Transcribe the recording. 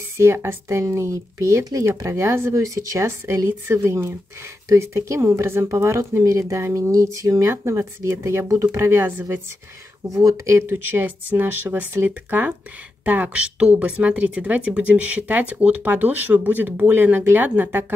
Все остальные петли я провязываю сейчас лицевыми. То есть таким образом поворотными рядами нитью мятного цвета я буду провязывать вот эту часть нашего следка так, чтобы, смотрите, давайте будем считать от подошвы, будет более наглядно, так как